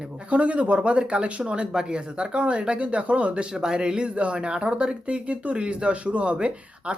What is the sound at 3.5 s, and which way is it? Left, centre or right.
Speech, centre.